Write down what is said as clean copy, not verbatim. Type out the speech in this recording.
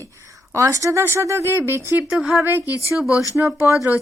অষ্টাদশ শতকে বিক্ষিপ্তভাবে কিছু বৈষ্ণব পদ।